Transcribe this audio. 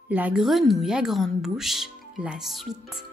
La grenouille à grande bouche, la suite.